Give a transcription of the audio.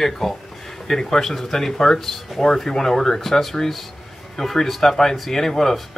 Vehicle. If you have any questions with any parts, or if you want to order accessories, feel free to stop by and see any one of us.